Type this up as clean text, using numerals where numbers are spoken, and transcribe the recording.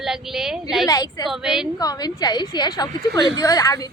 লাগলে like, comment, comment চাই, share সব কিছু করে দিও। আর।